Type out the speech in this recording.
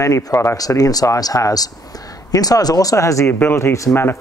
Many products that Incyse has. Incyse also has the ability to